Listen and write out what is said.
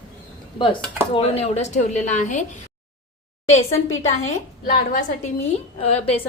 बस चोळून एवढंच ठेवलेलं आहे. बेसन पीठ आहे लाडवासाठी मी बेसन.